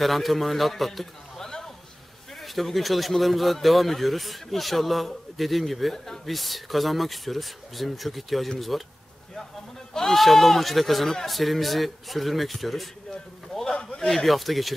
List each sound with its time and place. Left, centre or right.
0.0 s speech: centre
1.4 s a sound: centre
2.4 s speech: centre
9.9 s speech: centre
13.5 s a sound: centre
13.9 s speech: centre